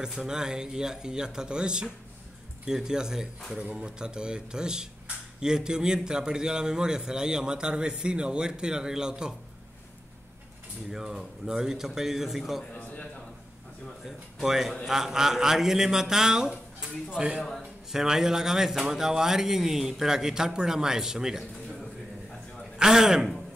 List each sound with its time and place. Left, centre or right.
0.0 s speech: centre
10.9 s speech: centre
14.0 s speech: centre
22.8 s speech: centre